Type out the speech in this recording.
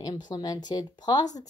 Implemented positively.